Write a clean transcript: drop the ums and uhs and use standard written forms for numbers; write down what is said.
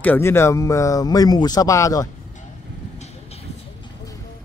Kiểu như là mây mù Sapa rồi.